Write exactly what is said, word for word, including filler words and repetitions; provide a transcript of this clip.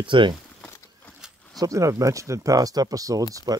Thing. Something I've mentioned in past episodes, but